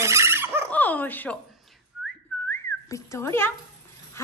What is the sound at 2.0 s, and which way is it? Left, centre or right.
Whistling, centre.